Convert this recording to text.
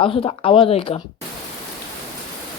पावसाचा आवाज ऐका.